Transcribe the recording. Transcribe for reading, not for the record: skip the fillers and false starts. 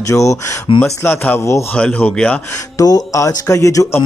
जो मसला था वो हल हो गया। तो आज का ये जो